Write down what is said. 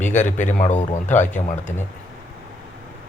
ಬೀಗ ರಿಪೇರಿ ಮಾಡೋರು ಅಂತ ಆಯ್ಕೆ ಮಾಡ್ತೀನಿ.